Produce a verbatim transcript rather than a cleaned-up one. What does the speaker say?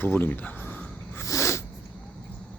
부분입니다.